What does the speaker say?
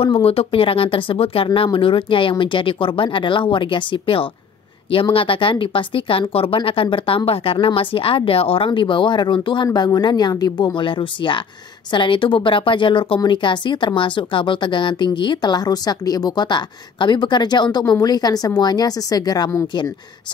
Pun mengutuk penyerangan tersebut karena menurutnya yang menjadi korban adalah warga sipil. Ia mengatakan dipastikan korban akan bertambah karena masih ada orang di bawah reruntuhan bangunan yang dibom oleh Rusia. Selain itu, beberapa jalur komunikasi termasuk kabel tegangan tinggi telah rusak di ibu kota. Kami bekerja untuk memulihkan semuanya sesegera mungkin.